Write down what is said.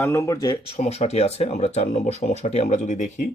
4 নম্বর যে সমস্যাটি আছে, আমরা 4 নম্বর সমস্যাটি আমরা যদি দেখি।